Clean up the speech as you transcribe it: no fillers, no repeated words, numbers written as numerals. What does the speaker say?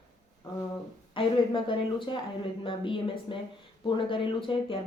આયુર્વેદમાં કરેલું છે. આયુર્વેદમાં બીએમએસ મેં પૂર્ણ કરેલું છે. ત્યાર.